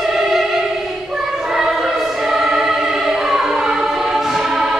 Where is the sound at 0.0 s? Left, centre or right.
Centre.